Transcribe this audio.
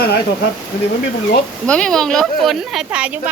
หลายเถอะครับวันนี้มันมีบังลบ บ่มีหมองหลบฝนให้ถ่ายอยู่บ้าน